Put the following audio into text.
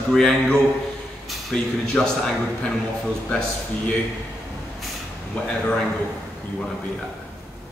Degree angle, but you can adjust that angle depending on what feels best for you, and whatever angle you want to be at.